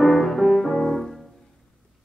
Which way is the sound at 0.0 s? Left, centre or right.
Centre.